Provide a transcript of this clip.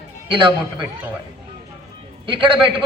ఇలా బొట్టు పెట్టుకోవాలి. ఇక్కడ పెట్టుకు.